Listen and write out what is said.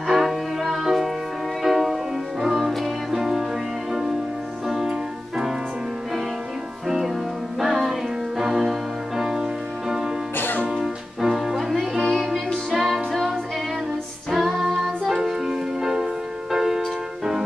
I could offer you a warm embrace to make you feel my love. When the evening shadows and the stars appear.